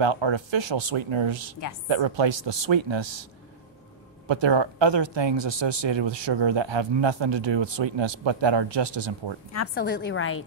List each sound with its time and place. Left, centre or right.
0.0 s speech: right
4.3 s speech: right
9.8 s a woman's voice: centre